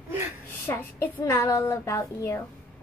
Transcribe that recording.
Shush, it's not all about you.